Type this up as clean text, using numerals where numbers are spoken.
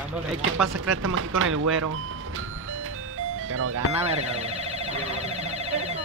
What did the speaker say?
Ey, ¿qué pasa, crack? Estamos aquí con el güero. Pero gana, verga, güey.